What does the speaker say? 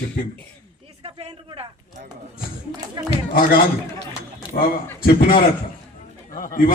చెప్పింది. కాదు బాబా చెప్పినారట్లా.